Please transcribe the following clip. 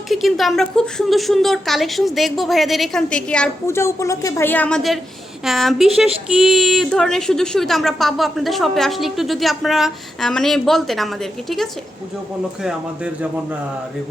কিন্তু আমরা খুব সুন্দর সুন্দর কালেকশনস দেখবো ভাইয়াদের এখান থেকে। আর পূজা উপলক্ষে ভাইয়া আমাদের বিশেষ কি ধরনের সুযোগ সুবিধা আমরা পাবো আপনাদের শপে আসলে, একটু যদি আপনারা মানে বলতেন আমাদেরকে, ঠিক আছে? পুজো উপলক্ষে আমাদের যেমন।